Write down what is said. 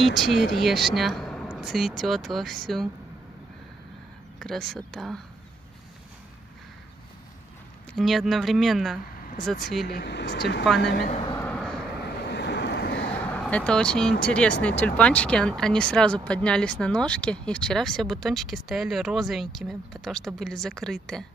И черешня цветет вовсю. Красота. Они одновременно зацвели с тюльпанами. Это очень интересные тюльпанчики. Они сразу поднялись на ножки. И вчера все бутончики стояли розовенькими, потому что были закрыты.